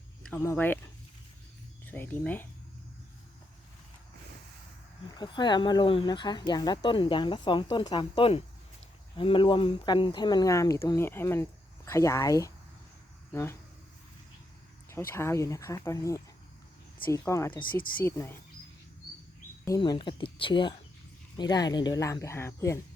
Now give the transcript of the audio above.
เอามาไว้ สวยดีไหม ค่อยๆเอามาลงนะคะ อย่างละต้น อย่างละสองต้นสามต้น ให้มารวมกันให้มันงามอยู่ตรงนี้ ให้มันขยาย เนาะ เช้าๆอยู่นะคะ ตอนนี้ สีกล้องอาจจะซีดๆหน่อย นี่เหมือนกับติดเชื้อ ไม่ได้เลยเดี๋ยวลามไปหาเพื่อน